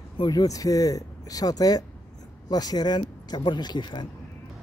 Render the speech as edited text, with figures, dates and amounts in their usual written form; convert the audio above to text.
موجود في شاطئ La Sirène تاع برج الكيفان.